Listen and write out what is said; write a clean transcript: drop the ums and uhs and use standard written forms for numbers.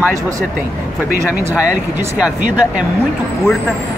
Mais você tem. Foi Benjamin Disraeli que disse que a vida é muito curta.